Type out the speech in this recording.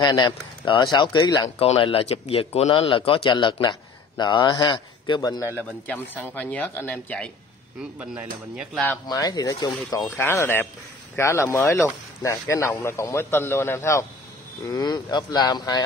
Anh em. Đó, 6 kg lận. Con này là chụp giật của nó là có trợ lực nè. Đó ha. Cái bình này là bình châm xăng pha nhớt anh em chạy. Bình này là bình nhớt lam, máy thì nói chung thì còn khá là đẹp, khá là mới luôn nè, cái nòng là còn mới tinh luôn anh em thấy không? Ốp lam hai.